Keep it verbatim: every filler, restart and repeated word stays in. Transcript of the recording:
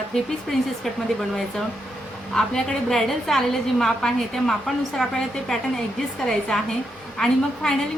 Three piece princess कटमध्ये बनवायचं. आपल्याकडे ब्रायडलचं आलेलं जे माप आहे, त्या मापानुसार आपल्याला ते पॅटर्न ॲडजस्ट करायचं आहे आणि मग फायनली.